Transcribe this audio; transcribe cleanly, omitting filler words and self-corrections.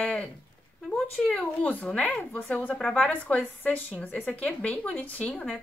Multiuso, né? Você usa pra várias coisas esses cestinhos. Esse aqui é bem bonitinho, né?